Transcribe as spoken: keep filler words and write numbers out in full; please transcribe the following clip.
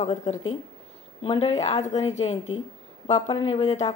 स्वागत करते. मंडळी, आज गणेश जयंती. बाप्पाला नैवेद्य दाखव.